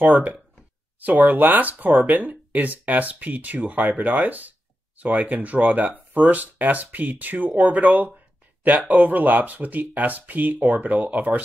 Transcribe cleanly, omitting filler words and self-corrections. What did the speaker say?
Carbon. So our last carbon is sp2 hybridized. So I can draw that first sp2 orbital that overlaps with the sp orbital of our